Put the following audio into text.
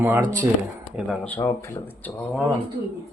মারছে, এ দেখো সব ফেলে দিচ্ছে ভগবান।